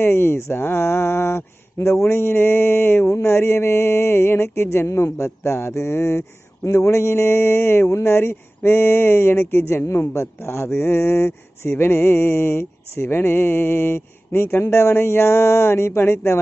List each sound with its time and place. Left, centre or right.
0.0 s speech: left